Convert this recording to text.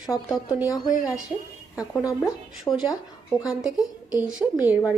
সব তত্ত্ব নেওয়া হয়ে গেছে। এখন আমরা সোজা ওখান থেকে এই যে মেয়ের বাড়ি।